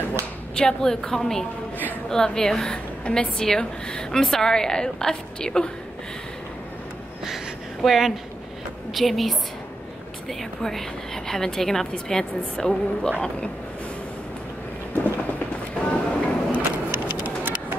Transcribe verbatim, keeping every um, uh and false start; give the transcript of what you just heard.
JetBlue, call me. I love you. I miss you. I'm sorry I left you. Wearing jammies to the airport. I haven't taken off these pants in so long.